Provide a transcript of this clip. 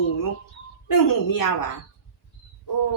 อยู่ เลยฮู้เมียว่า โอ้